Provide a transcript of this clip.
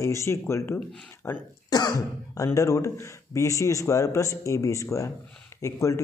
AC equal to under root BC square plus AB square equal to।